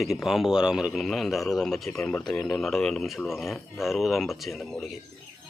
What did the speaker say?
இதுக்கு பாம்பு வராமல் இருக்கணும்னா இந்த 60ஆம் பச்சை பயன்படுத்த வேண்டும், நட வேண்டும்னு சொல்லுவாங்க. இந்த 60ஆம் பச்சை இந்த மூலிகை.